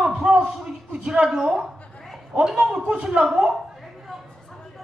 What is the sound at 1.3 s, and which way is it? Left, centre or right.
Speech, centre.